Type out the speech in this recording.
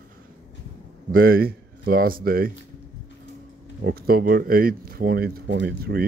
Day, last day, October 8, 2023.